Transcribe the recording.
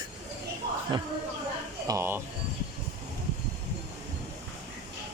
อ๋อ